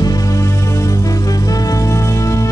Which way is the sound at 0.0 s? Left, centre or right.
Left.